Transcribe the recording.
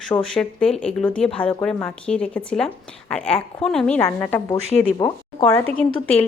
সর্ষের তেল এগুলো দিয়ে ভালো করে মাখিয়ে রেখেছিলাম। আর এখন আমি রান্নাটা বসিয়ে দিব। কড়াতে কিন্তু তেল।